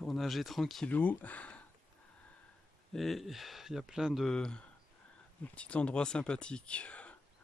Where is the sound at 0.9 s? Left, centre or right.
Left.